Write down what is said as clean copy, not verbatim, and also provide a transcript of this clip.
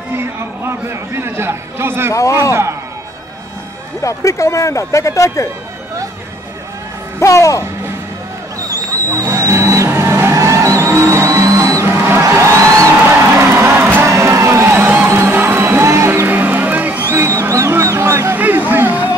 الرابع بنجاح جوزيف Sawa. Uda pika umeenda teke teke. Power. Makes it look like easy.